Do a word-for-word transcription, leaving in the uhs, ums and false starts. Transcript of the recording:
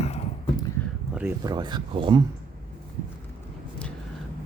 เรียบร้อยครับผม